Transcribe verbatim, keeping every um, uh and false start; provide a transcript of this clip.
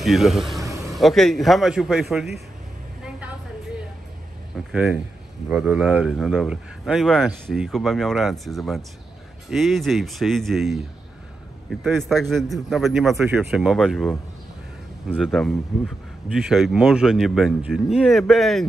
Kilo. Okay, how much you pay for this? nine thousand riel. Okej, dwa dolary, no dobra. No i właśnie, i Kuba miał rację, zobaczcie. Idzie i przyjdzie i... I to jest tak, że nawet nie ma co się przejmować, bo że tam dzisiaj może nie będzie. Nie będzie.